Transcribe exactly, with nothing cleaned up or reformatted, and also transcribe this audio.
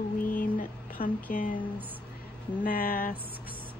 Halloween pumpkins, masks.